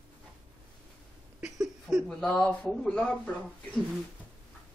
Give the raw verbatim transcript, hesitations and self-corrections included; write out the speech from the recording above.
Fola, fola, blakk.